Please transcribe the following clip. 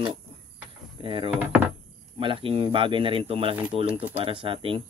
Pero malaking bagay na rin to, malaking tulong to para sa ating.